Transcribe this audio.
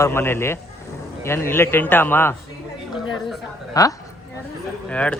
ಮನೇಲಿ ಏನು ಇಲ್ಲೇ ಟೆಂಟ ಅಮ್ಮ? ಹಾಂ, 2.